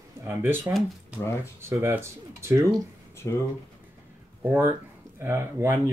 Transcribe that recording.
On this one. Right. So that's 2. 2. Or 1.